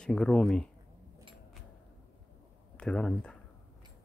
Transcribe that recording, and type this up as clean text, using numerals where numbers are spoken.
싱그러움이 대단합니다.